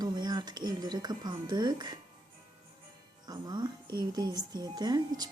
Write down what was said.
Dolayı artık evlere kapandık. Ama evdeyiz diye de hiç.